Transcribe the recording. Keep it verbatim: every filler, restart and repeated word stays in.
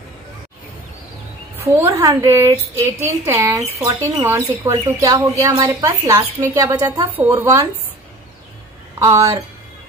Four hundred eighteen tens fourteen ones equal to क्या हो गया हमारे पास, लास्ट में क्या बचा था, फोर वंस और।